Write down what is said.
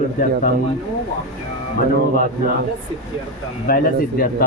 മനോവാഗ്ന മനോവാഗ്ന ബലസിദ്ധ്യർത്ഥം.